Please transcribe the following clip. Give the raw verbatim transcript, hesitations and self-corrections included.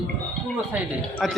পূর্ব সাইডে। আচ্ছা।